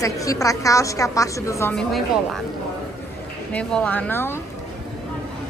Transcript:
Aqui pra cá, acho que é a parte dos homens, nem vou lá. Nem vou lá, não.